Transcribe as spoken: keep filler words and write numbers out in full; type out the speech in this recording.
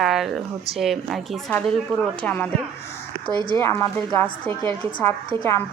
আর হচ্ছে আর কি ছাদের উপর ওঠে আমাদের। তো এই যে আমাদের গাছ থেকে আর কি ছাদ থেকে আম।